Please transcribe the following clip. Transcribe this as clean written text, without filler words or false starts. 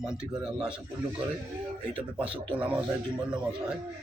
মানতি করে, আল্লাহ আশা পূর্ণ করে। এইটাতে পাঁচ ওয়াক্ত নামাজ হয়, জুম্মার নামাজ হয়।